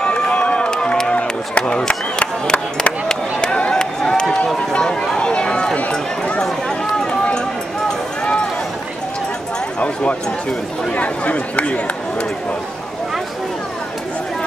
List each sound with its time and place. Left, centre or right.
0.0 s run: left
1.1 s a sound: left
5.9 s run: left
8.2 s run: centre
10.9 s speech: left